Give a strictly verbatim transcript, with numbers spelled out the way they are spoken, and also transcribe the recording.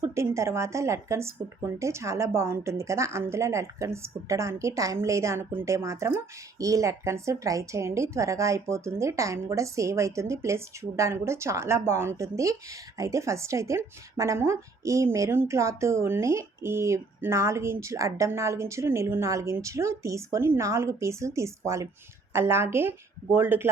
కుట్టిన తర్వాత లట్కన్స్ కుట్టుకుంటే చాలా బాగుంటుంది కదా. అందులో లట్కన్స్ కుట్టడానికి టైం లేదు అనుకుంటే మాత్రం ఈ లట్కన్స్ ట్రై చేయండి, త్వరగా అయిపోతుంది, టైం కూడా సేవ్ అవుతుంది, ప్లస్ చూడడానికి కూడా చాలా బాగుంటుంది. అయితే ఫస్ట్ అయితే మనము ఈ మెరూన్ క్లాత్ని ఈ నాలుగు ఇంచులు అడ్డం నాలుగు ఇంచులు నిలువు నాలుగు ఇంచులు తీసుకొని నాలుగు పీసులు తీసుకోవాలి. అలాగే గోల్డ్ క్లాత్.